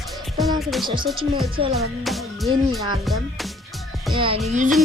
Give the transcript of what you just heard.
Ben arkadaşlar saçımı taramadım, daha yeni uyandım. Yani yüzüm.